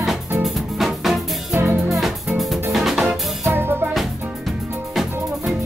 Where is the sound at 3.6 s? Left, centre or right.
Right.